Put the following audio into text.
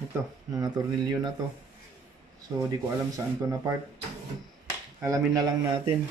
Ito, mga tornilyo na to. So di ko alam saan to na part. Alamin na lang natin.